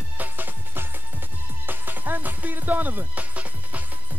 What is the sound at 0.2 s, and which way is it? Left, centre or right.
Music, right.